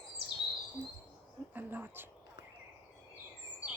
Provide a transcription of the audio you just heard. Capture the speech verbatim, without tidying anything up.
A lot.